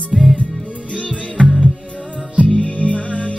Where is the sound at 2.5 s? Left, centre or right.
Left.